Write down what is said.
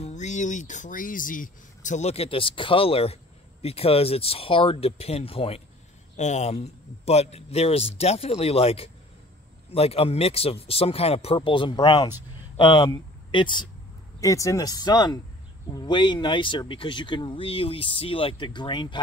Really crazy to look at this color because it's hard to pinpoint. But there is definitely like a mix of some kind of purples and browns. It's in the sun way nicer because you can really see like the grain.